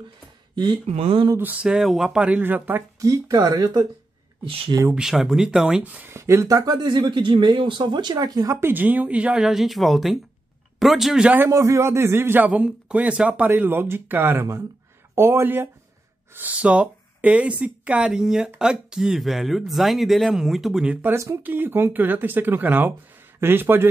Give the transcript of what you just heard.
E, mano do céu, o aparelho já tá aqui, cara. Já tá... Ixi, o bichão é bonitão, hein? Ele tá com adesivo aqui de e-mail, eu só vou tirar aqui rapidinho e já já a gente volta, hein? Prontinho, já removi o adesivo, já vamos conhecer o aparelho logo de cara, mano. Olha só esse carinha aqui, velho. O design dele é muito bonito, parece com o King Kong, que eu já testei aqui no canal. A gente pode ver